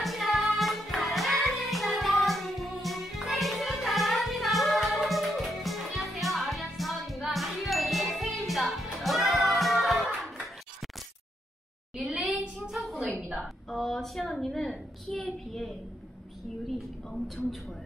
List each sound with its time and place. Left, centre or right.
0.0 s music: centre
11.9 s a sound: centre
17.4 s a man's voice: centre